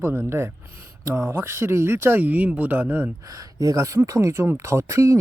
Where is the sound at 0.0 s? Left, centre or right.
Right.